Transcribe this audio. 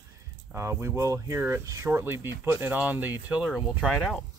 We will here shortly be putting it on the tiller and we'll try it out.